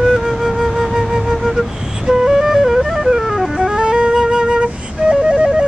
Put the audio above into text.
(no speech)